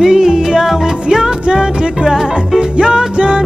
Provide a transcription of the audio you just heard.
Me, oh, it's your turn to cry, your turn.